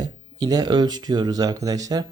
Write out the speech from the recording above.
ile ölç diyoruz arkadaşlar.